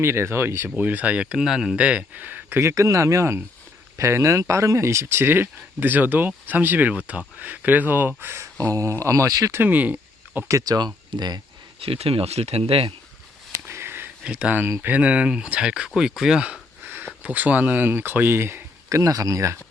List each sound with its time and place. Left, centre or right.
0.0 s speech: right
0.8 s speech: right
2.6 s speech: right
8.5 s speech: right
9.6 s speech: right
10.5 s speech: right
13.7 s a sound: right
14.3 s speech: centre
16.0 s a sound: centre; by 17.1 s right
17.2 s speech: right